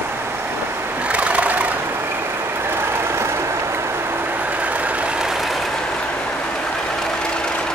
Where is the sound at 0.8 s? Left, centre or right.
Right.